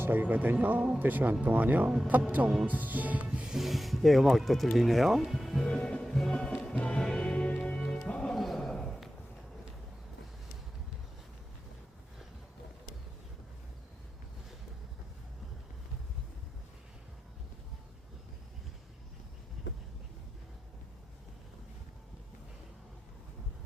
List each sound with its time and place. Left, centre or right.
0.0 s speech: right
3.4 s speech: centre
5.5 s music: centre
6.6 s music: left
7.8 s music: centre
8.0 s music: left
8.3 s a sound: centre